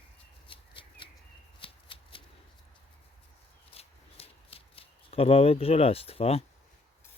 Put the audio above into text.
Kawałek żelastwa.